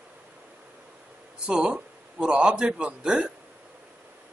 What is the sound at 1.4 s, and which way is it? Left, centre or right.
A man's voice, centre.